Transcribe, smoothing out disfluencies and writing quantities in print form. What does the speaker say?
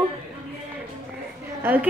Okay.